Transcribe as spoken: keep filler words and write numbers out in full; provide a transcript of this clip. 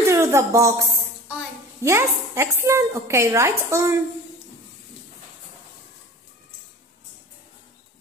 Under the box. On. Yes, excellent. Okay, write on.